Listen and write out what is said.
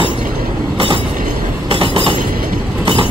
(no speech)